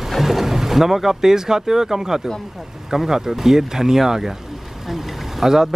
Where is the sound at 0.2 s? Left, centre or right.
Centre.